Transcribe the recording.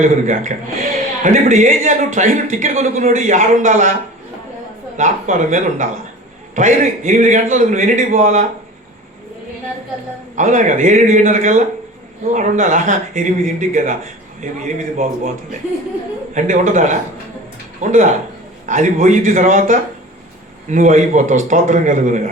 కలుగును గాక. అంటే ఇప్పుడు ఏం చేయాలి? నువ్వు ట్రైన్ టికెట్ కొనుక్కున్నాడు ఏడ ఉండాలా? ప్లాట్ఫారం మీద ఉండాలా. ట్రైన్ 8 గంటలకు నువ్వు ఎన్నింటికి పోవాలా? అవునా కదా? 7, 7:30 కల్లా నువ్వు ఆడ ఉండాలా? 8ంటికి కదా, నేను 8 బాగు పోతుంది అంటే ఉంటుందా? ఉంటుందా? అది పోయింది తర్వాత నువ్వు అయిపోతావు. స్తోత్రం కలుగునుగా.